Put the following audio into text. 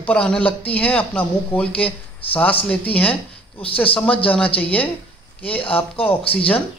ऊपर आने लगती हैं, अपना मुंह खोल के सांस लेती हैं, तो उससे समझ जाना चाहिए कि आपका ऑक्सीजन।